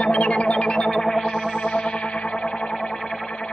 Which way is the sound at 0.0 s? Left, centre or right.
Left.